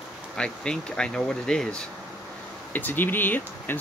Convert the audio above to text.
I think I know what it is. It's a DVD, and